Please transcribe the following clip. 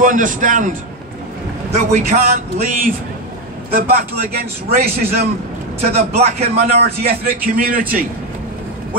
Understand that we can't leave the battle against racism to the black and minority ethnic community.